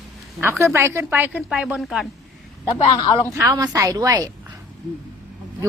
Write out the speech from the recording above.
เอาขึ้นไปขึ้นไปขึ้นไปบนก่อน แล้วไปเอารองเท้ามาใส่ด้วย